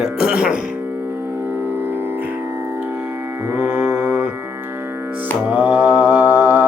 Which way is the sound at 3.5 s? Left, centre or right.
Centre.